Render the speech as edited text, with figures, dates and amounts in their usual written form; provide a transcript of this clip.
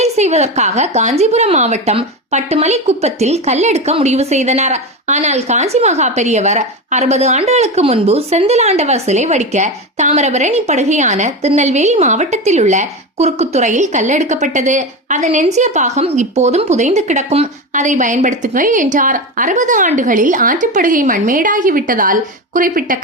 செய்வதற்காக காஞ்சிபுரம் மாவட்டம் பட்டுமலை குப்பத்தில் கல்லெடுக்க முடிவு செய்தனர். ஆனால் காஞ்சி மகா பெரியவர் 60 ஆண்டுகளுக்கு முன்பு செந்திலாண்டவர் சிலை வடிக்க தாமிரபரணி படுகையான திருநெல்வேலி மாவட்டத்தில் உள்ள குறுக்குத்துறையில் கல்லெடுக்கப்பட்டது. அதன் எஞ்சிய பாகம் இப்போதும் புதைந்து கிடக்கும். அதை பயன்படுத்துங்கள் என்றார். 60 ஆண்டுகளில் ஆற்றுப்படுகை மண்மேடாகிவிட்டதால் குறிப்பிட்ட